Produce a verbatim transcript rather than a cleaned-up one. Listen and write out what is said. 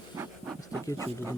Ось таке чудо.